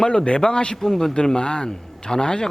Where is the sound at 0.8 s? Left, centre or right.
Centre.